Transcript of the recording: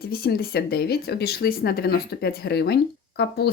89, обійшлись на 95 гривень. Капуста.